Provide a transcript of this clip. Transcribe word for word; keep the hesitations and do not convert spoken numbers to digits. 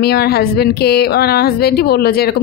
আমি আমার হাজব্যান্ডকে, আমার হাজব্যান্ডই বললো যে এরকম।